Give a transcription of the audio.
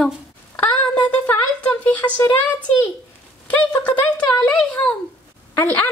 ماذا فعلتم في حشراتي؟ كيف قضيت عليهم؟ الآن.